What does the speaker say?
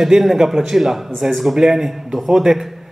Delnega plačila za izgubljeni dohodek.